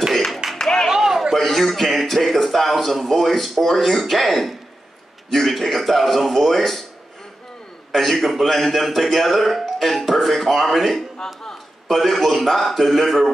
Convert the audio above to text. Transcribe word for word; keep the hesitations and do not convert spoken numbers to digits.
Take. But you can't take a thousand voice, or you can. You can take a thousand voice and you can blend them together in perfect harmony, but it will not deliver.